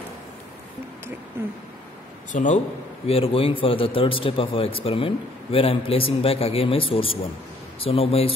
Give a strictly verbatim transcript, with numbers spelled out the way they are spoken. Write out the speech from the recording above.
Three. Mm. So now we are going for the third step of our experiment, where I am placing back again my source one. So now my